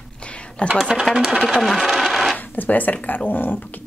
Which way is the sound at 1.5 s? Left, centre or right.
Centre.